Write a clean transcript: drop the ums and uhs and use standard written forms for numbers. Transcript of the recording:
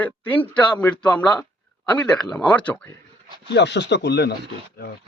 তিনটা মৃত্যু আমি দেখলাম আমার চোখে। কি আশ্বস্ত করলেন আজকে?